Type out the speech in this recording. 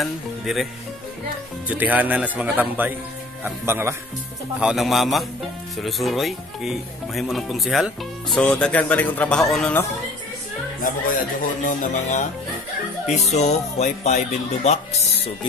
Dire. Jutihanan na sa mga tambay at bangra. Haw ng mama, suloy-suroy, kay mahimo ng konsihal. So daghan pa rin kong trabaho no. Nabo ko adyohono na mga piso, wifi, bendo box. So.